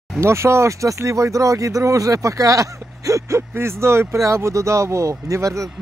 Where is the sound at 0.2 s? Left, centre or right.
Right.